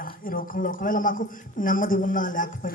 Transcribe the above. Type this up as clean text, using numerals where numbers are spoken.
ఈ లోకంలో ఒకవేళ మాకు నెమ్మది ఉన్నా లేకపోయినా.